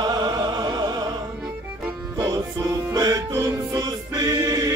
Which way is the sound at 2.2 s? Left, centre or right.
Right.